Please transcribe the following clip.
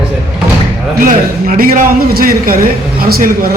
இல்லை, நடிகராக வந்து விஜய் இருக்காரு, அரசியலுக்கு வர.